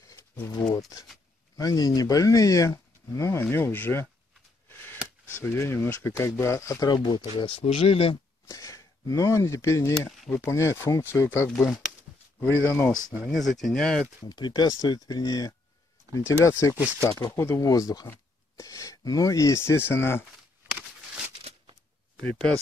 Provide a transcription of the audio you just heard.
Вот. Они не больные, но они уже свое немножко как бы отработали, отслужили. Но они теперь не выполняют функцию как бы вредоносную. Они затеняют, препятствуют, вернее, вентиляции куста, проходу воздуха. Ну и, естественно, препятствуют.